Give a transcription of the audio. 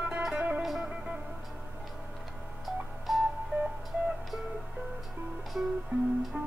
(no speech)